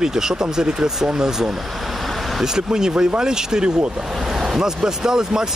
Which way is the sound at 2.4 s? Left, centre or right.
Centre.